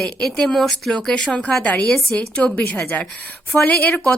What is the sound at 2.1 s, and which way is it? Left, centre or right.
A woman's voice, centre.